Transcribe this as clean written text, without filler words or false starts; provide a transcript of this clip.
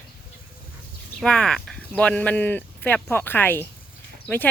ว่าบอลมันแฟบเพราะใคร ไม่ใช่